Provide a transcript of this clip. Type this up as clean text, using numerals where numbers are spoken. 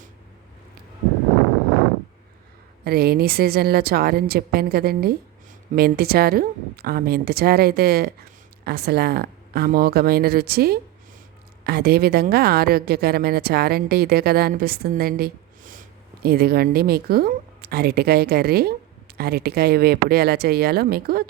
Rainy సీజన్లో చారు అని చెప్పాను కదండి, మెంతి చారు. ఆ మెంతి చారు అయితే అసలు అమోఘమైన రుచి, అదేవిధంగా ఆరోగ్యకరమైన చారు అంటే ఇదే కదా అనిపిస్తుందండి. ఇదిగోండి మీకు అరటికాయ కర్రీ, అరటికాయ వేపుడు ఎలా చేయాలో మీకు.